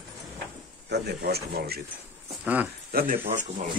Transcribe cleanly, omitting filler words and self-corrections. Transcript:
Dadne Paško malo žita. A? Dadne Paško malo.